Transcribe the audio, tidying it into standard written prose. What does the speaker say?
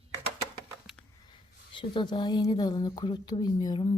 Şu da daha yeni dalını kuruttu, bilmiyorum.